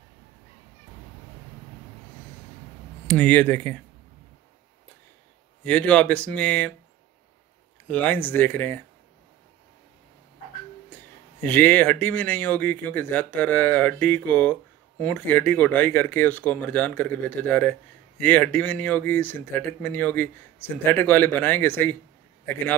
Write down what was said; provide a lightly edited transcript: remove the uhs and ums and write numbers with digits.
ये देखें, ये जो आप इसमें लाइंस देख रहे हैं, ये हड्डी में नहीं होगी, क्योंकि ज़्यादातर हड्डी को, ऊँट की हड्डी को डाई करके उसको मरजान करके बेचा जा रहा है। ये हड्डी में नहीं होगी, सिंथेटिक में नहीं होगी। सिंथेटिक वाले बनाएंगे सही, लेकिन आप।